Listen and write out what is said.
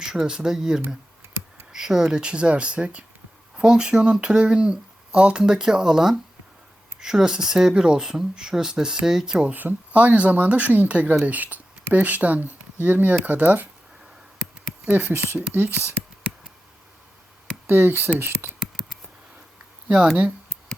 Şurası da 20. Şöyle çizersek fonksiyonun türevin altındaki alan şurası S1 olsun. Şurası da S2 olsun. Aynı zamanda şu integrale eşit. 5'ten 20'ye kadar f üssü x dx'e eşit. Yani